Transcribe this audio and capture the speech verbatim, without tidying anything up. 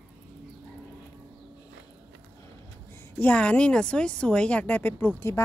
หญ้านี่น่ะสวยๆอยากได้ไปปลูกที่บ้าน